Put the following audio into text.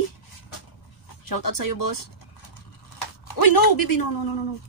Shout out sa'yo, boss. Uy, no, baby, no, no, no, no, no.